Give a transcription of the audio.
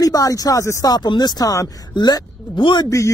Anybody tries to stop them this time, let wood be